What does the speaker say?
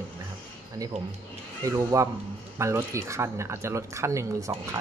นะครับ อันนี้ผมไม่รู้ว่ามันลดกี่ขั้นนะ อาจจะลดขั้นหนึ่งหรือ2ขั้น